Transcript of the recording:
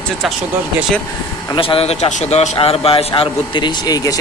হচ্ছে 410 গ্যাসের। আমরা সাধারণত 410, R22, R32 এই গ্যাসের।